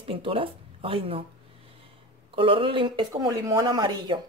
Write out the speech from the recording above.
Pinturas. Ay, no. Color es como limón amarillo.